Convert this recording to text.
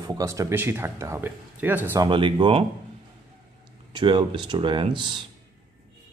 ফোকাসটা বেশি থাকতে হবে, ঠিক আছে? সো আমরা লিখব 12 স্টুডেন্টস।